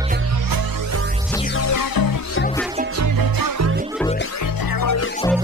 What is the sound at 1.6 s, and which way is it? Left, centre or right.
Music, left.